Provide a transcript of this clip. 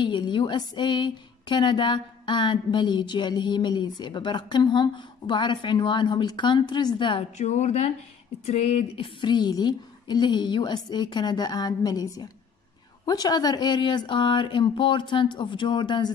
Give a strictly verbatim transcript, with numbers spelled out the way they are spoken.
ال U S A، Canada and Malaysia، اللي هي ماليزيا. برقمهم وبعرف عنوانهم، ال countries that Jordan trade freely، اللي هي U S A، Canada and Malaysia. Which other areas are important of Jordan's؟